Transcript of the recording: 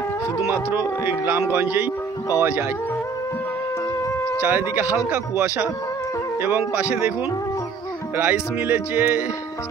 শুধুমাত্র এই গ্রামগঞ্জেই পাওয়া যায়। চারিদিকে হালকা কুয়াশা এবং পাশে দেখুন রাইস মিলের যে।